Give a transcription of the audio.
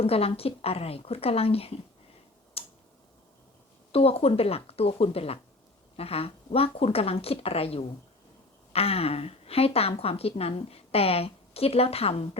คุณกำลังคิดอะไร คุณกำลัง ตัวคุณเป็นหลัก ตัวคุณเป็นหลักนะคะ ว่าคุณกำลังคิดอะไรอยู่ ให้ตามความคิดนั้น แต่คิดแล้วทำ